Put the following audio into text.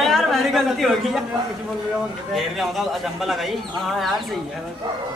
यार मेरी गलती हो गई। फिर भी हम तो अचंभा लगाई। हाँ यार सही है।